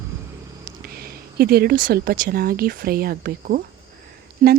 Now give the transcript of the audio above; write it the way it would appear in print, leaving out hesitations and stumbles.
ಇದೆರಡು ಸ್ವಲ್ಪ ಚೆನ್ನಾಗಿ ಫ್ರೈ ಆಗಬೇಕು.